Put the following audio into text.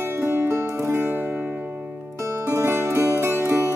(no speech)